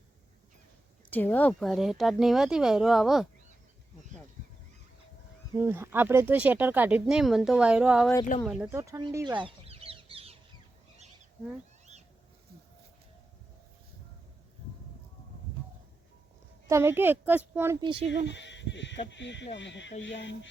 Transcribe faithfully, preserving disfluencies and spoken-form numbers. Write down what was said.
જેવા ઊભા રહે ટાઢ નહીં વાતી, વાયરો આવે. હમ, આપણે તો શેટર કાઢ્યું જ નહીં. મને તો વાયરો આવે એટલે મને તો ઠંડી વાય. હમ. તમે કે એક જ ફોન પીસી બને? એક જ પી એટલે અમે કઈ.